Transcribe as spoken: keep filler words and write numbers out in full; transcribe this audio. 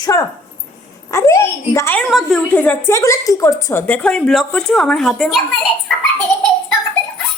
সরো। আরে গায়ের মধ্যে উঠে যাচ্ছে, এগুলো কি করছো? দেখো আমি ব্লগ করছি, আমার হাতের।